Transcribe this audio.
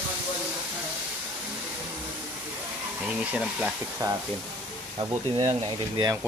Nahingi siya ng plastic sa akin. Mabuti na lang naintindihan ko.